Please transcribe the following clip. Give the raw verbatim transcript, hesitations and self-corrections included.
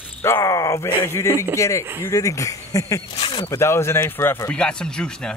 Oh, man, you didn't get it. You didn't get it. But that was an A for effort. We got some juice now.